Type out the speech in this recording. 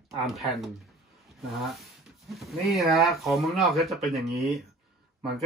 อ่านแผ่น นะฮะ นี่นะของเมืองนอกก็จะเป็นอย่างนี้ มันก็